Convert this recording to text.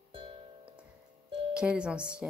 Quels anciens.